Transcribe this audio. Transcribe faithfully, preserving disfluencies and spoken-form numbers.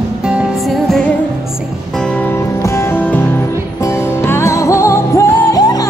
To the sea. I won't cry.